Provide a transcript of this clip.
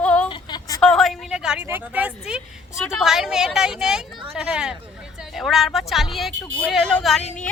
সবাই মিলে গাড়ি দেখতে এসেছি, শুধু ভাইয়ের মেয়েটাই নেই। হ্যাঁ, ওরা আবার চালিয়ে একটু ঘুরে এলো গাড়ি নিয়ে।